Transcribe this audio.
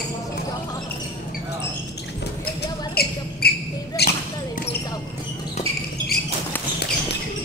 輸咗。你而家揾佢個 favourite partner 嚟報仇。